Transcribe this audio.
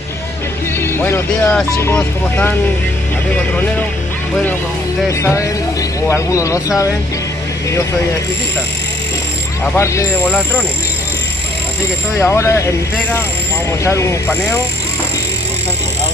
Buenos días, chicos, ¿cómo están, amigos droneros? Bueno, como ustedes saben, o algunos no saben, yo soy electricista, aparte de volar drones. Así que estoy ahora en mi pega, vamos a echar un paneo.